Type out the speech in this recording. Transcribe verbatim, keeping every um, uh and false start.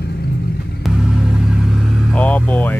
Oh boy.